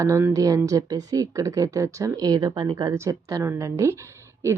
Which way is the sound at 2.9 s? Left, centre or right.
Right.